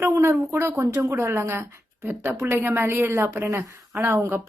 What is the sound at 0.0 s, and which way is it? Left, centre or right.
A woman's voice, right.